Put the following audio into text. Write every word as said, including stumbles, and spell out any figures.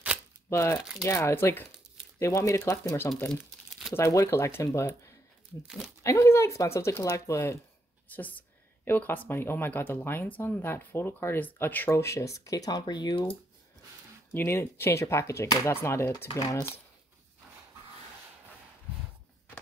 But yeah, it's like they want me to collect him or something. Because I would collect him, but I know he's not expensive to collect, but it's just, it would cost money. Oh my god, the lines on that photo card is atrocious. K-Town for you, you need to change your packaging because that's not it, to be honest.